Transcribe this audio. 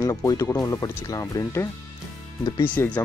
போயிட்டு கூட உள்ளே படிச்சுக்கலாம் அப்படின்ட்டு இந்த பிசி எக்ஸாம்.